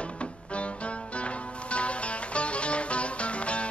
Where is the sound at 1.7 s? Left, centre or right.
Left.